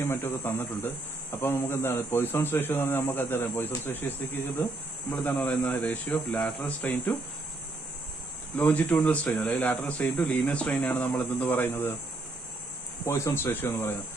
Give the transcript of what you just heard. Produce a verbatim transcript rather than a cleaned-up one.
മറ്റൊക്കെ തന്നിട്ടുണ്ട്. അപ്പൊ നമുക്ക് എന്താണ് പോയിസോൺസ് റേഷ്യോ എന്ന് പറഞ്ഞാൽ നമുക്ക് അറിയാം. പോയിസോൺസ് റേഷ്യോ നമ്മൾ എന്താണ് പറയുന്നത്? Ratio of lateral strain to longitudinal strain അല്ലെങ്കിൽ lateral strain to linear strain ആണ് നമ്മൾ എന്തെന്ന് പറയുന്നത്, പോയിസോൺസ് റേഷ്യോ എന്ന് പറയുന്നത്.